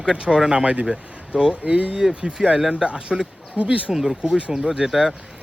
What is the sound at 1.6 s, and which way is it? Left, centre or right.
Speech, right.